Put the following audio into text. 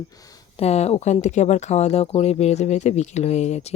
তা ওখান থেকে আবার খাওয়া দাওয়া করে বেরোতে বেরোতে বিকেল হয়ে গেছে।